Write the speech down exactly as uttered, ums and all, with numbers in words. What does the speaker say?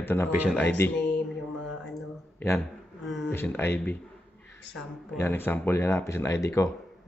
Ito na patient I D. Last name, yung mga ano. Yan. Mm. Patient I D. Example. Yan, example yan na, patient I D ko.